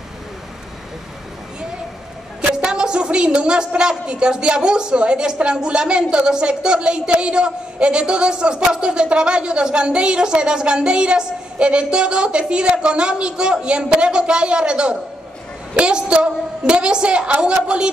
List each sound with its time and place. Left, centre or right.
2.5 s a woman's voice: centre